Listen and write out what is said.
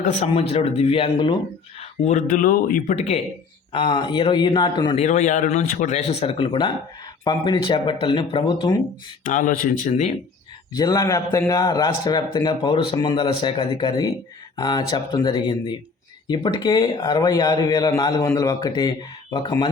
సంబంధించినటువంటి దివ్యాంగులు, వృద్ధులు ఇప్పటికే ఈనాటి నుండి 26 నుంచి కూడా రేషన్ సరుకులు కూడా పంపిణీ చేపట్టాలని ప్రభుత్వం ఆలోచించింది. జిల్లా వ్యాప్తంగా, రాష్ట్ర వ్యాప్తంగా పౌర సంబంధాల శాఖ అధికారి చెప్పడం జరిగింది. ఇప్పటికే 66,401 ఒక మంది.